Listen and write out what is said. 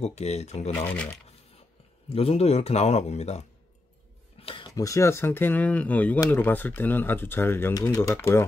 7개 정도 나오네요. 요 정도 이렇게 나오나 봅니다. 뭐 씨앗 상태는 육안으로 봤을 때는 아주 잘 연근 것 같고요.